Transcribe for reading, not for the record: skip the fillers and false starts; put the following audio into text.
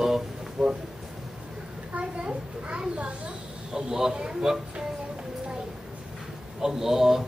أكبر. الله أكبر. الله.